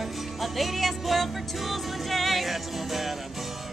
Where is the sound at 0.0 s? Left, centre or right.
Centre.